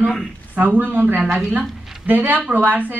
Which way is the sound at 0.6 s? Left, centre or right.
Right.